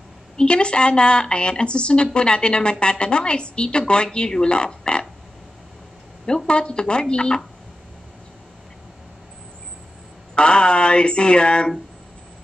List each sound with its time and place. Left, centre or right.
0.4 s a woman's voice: left
6.2 s a woman's voice: left
10.3 s speech: left